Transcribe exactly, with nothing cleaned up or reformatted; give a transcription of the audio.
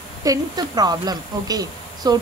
Tenth problem. Okay, so.